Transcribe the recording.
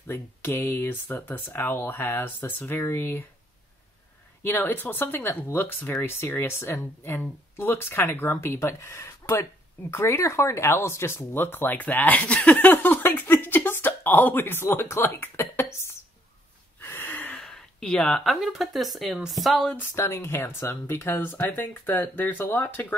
The gaze that this owl has, this very, you know, it's something that looks very serious and looks kind of grumpy, but greater horned owls just look like that. Like, they just always look like this. Yeah, I'm going to put this in solid, stunning, handsome, because I think that there's a lot to grow.